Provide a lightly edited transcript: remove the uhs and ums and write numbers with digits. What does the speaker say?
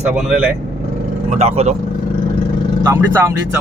बनवलेला आहे, मग दाखवतो. तांबडी चांबडी.